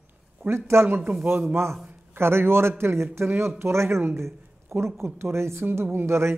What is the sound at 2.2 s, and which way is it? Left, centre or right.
A man's voice, right.